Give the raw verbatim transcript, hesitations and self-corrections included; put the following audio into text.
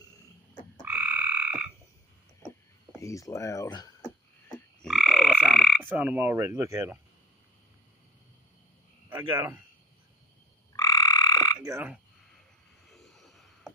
He's loud. He, oh, I found him. I found him already. Look at him. I got him. I got him.